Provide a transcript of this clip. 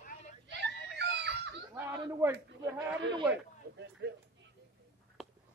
Keep it high in the way. Keep it high in the way.